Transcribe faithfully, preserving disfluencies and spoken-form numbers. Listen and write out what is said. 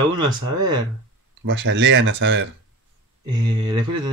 Uno a saber. Vaya, lean a saber. Eh, después le